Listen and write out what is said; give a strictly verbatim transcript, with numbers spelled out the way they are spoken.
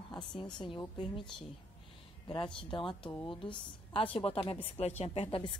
Assim o Senhor permitir. Gratidão a todos. Ah, deixa eu botar minha bicicletinha perto da bicicleta.